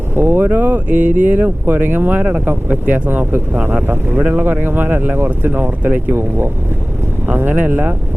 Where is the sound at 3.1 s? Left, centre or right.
Right.